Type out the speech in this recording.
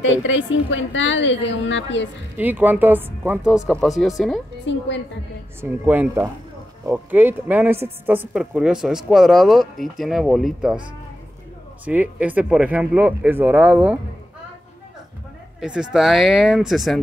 33.50 desde una pieza. ¿Y cuántos capacillos tiene? 50, creo. 50. Ok, vean, este está súper curioso. Es cuadrado y tiene bolitas. Sí, este por ejemplo es dorado. Este está en